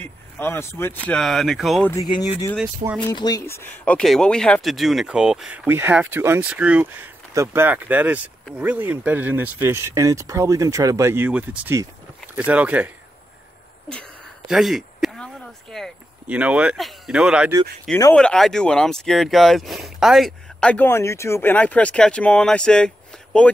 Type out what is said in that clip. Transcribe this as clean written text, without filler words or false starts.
I'm gonna switch, Nicole, can you do this for me, please? Okay, what we have to do, Nicole, we have to unscrew the back. That is really embedded in this fish, and it's probably gonna try to bite you with its teeth. Is that okay? Jackie. I'm a little scared. You know what? You know what I do? You know what I do when I'm scared, guys? I go on YouTube and I press catch 'em all and I say, what would